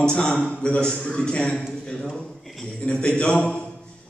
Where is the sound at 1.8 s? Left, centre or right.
Centre.